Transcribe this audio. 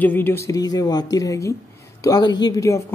जो video series है वो आती रहेगी। तो अगर ये वीडियो आपको